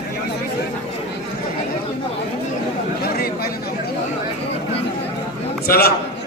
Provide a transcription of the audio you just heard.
चला.